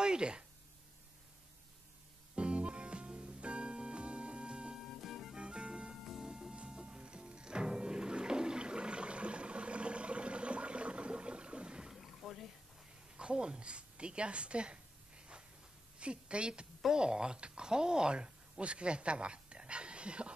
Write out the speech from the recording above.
Ju det. Var det konstigaste. Sitta i ett badkar och skvätta vatten. Ja.